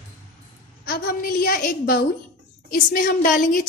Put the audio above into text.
अब हमने लिया एक बाउल, इसमें हम डालेंगे।